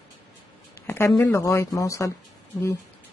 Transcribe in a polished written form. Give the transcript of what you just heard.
هكمل لغاية ما أوصل.